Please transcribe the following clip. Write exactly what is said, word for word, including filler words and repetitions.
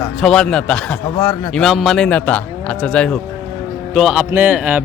সবার নেতা। সবার নেতা। ইমাম মানে নেতা। আচ্ছা, যাই হোক, তো আপনি আহ,